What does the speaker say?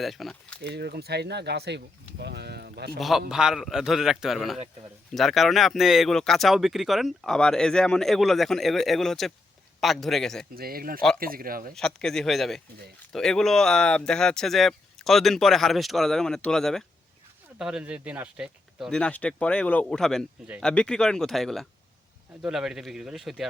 আসবে না। এইরকম সাইজ না, গাছেই ভার ধরে রাখতে পারবে না। রাখতে পারবে। যার কারণে আপনি এগুলো কাঁচাও বিক্রি করেন। আবার এই যে এমন এগুলো দেখুন, এগুলো হচ্ছে পাক ধরে গেছে। যে এগুলো 7 কেজি করে হবে। 7 কেজি হয়ে যাবে। যে। তো এগুলো দেখা যাচ্ছে যে কতদিন পরে হারভেস্ট করা যাবে, মানে তোলা যাবে? ধরেন যে দিন আষ্টেক। দিন আষ্টেক পরে এগুলো উঠাবেন। যে। আর বিক্রি করেন কোথায় এগুলা? দোলাবাড়িতে বিক্রি করি, সুতিয়া।